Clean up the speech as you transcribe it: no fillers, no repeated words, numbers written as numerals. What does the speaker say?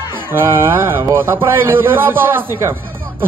Вот. А про Илью Один из Дурапова? участников.